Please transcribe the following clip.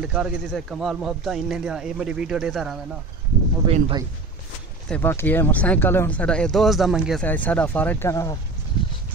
کر گھدی سے، کمال محبتاں انہیں دیاں، اے میݙی ویڈیو ݙیہدا رہندا نا مبین بھائی۔ تے باقی اے موٹر سائیکل ہݨ ساݙا، اے دوست دا منگے سے، اڄ ساݙا فارغ کرنا۔